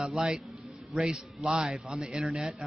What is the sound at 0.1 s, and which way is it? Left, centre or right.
A man's voice, centre.